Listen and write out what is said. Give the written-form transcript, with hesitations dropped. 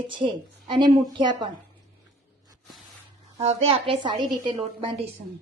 છે અને મુઠિયા પણ. હવે આપણે સારી રીતે લોટ બાંધીશું.